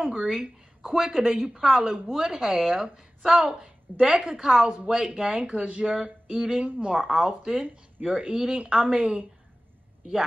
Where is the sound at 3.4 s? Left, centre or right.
Right.